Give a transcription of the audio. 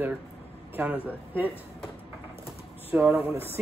Count as a hit. So I don't want to see.